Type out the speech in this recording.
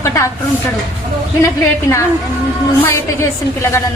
ఒక డాక్టర్ ఉంటాడు, ఈయనకు లేపిన నువ్వు ఎట్ట చేస్తుంది పిల్లగాడు.